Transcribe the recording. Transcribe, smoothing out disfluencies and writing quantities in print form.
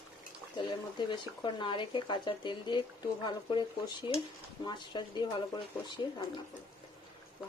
তেলের মধ্যে বেশিক্ষণ না রেখে কাঁচা তেল দিয়ে একটু ভালো করে কষিয়ে, মাছ টাছ দিয়ে ভালো করে কষিয়ে রান্না করব।